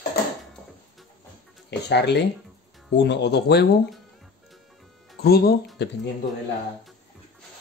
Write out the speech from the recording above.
Echarle uno o dos huevos crudos, dependiendo de la